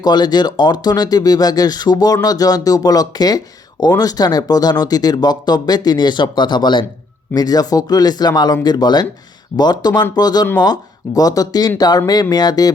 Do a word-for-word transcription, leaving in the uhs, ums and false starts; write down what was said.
কলেজের অর্থনীতি বিভাগের সুবর্ণ জয়ন্তী উপলক্ষে অনুষ্ঠানে প্রধান অতিথির বক্তব্যে তিনি এসব কথা বলেন। মির্জা ফখরুল ইসলাম আলমগীর বলেন, বর্তমান প্রজন্ম গত তিন টার্মে মেয়াদে।